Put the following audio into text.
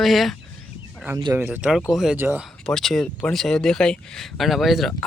છે. આમ જો મિત્રો, તડકો છે, જો પડછાયો દેખાય. અને મિત્રો.